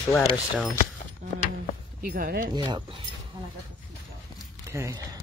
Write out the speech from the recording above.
Bladderstone. You got it? Yep. And I got the seatbelt. Okay.